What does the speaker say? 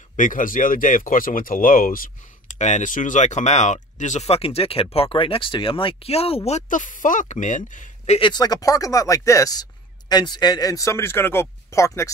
Because the other day, of course, I went to Lowe's, and as soon as I come out, there's a fucking dickhead parked right next to me. I'm like, yo, what the fuck, man? It's like a parking lot like this, and somebody's going to go park next